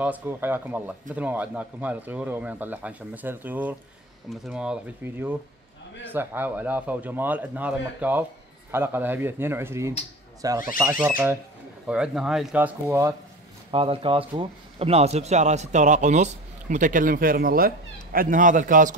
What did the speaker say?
كاسكو حياكم الله. مثل ما وعدناكم هاي الطيور يومين نطلعها نشمسها الطيور، ومثل ما واضح بالفيديو صحة والافه وجمال. عندنا هذا المكاو حلقة ذهبية 22 سعره 13 ورقة. وعندنا هاي الكاسكوات، هذا الكاسكو بناسب سعره 6 أوراق ونص، متكلم خير من الله. عندنا هذا الكاسكو.